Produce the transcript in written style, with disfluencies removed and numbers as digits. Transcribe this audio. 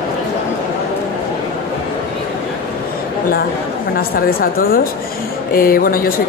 Hola, buenas tardes a todos. Bueno, yo soy